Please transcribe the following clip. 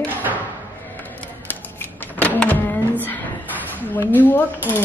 And when you walk